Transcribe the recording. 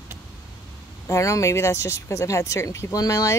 I don't know, maybe that's just because I've had certain people in my life.